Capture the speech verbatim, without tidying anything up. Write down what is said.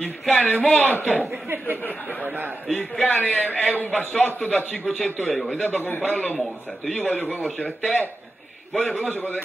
Il cane è morto! Il cane era un bassotto da cinquecento euro, è andato a comprarlo a Monza. Io voglio conoscere te, voglio conoscere.